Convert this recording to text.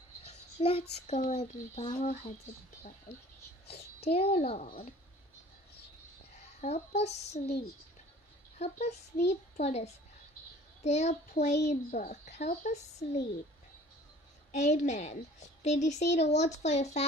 Let's go and bow our heads and pray. Dear Lord, help us sleep. Help us sleep for this dear praying book. Help us sleep. Amen. Did you say the words for your family?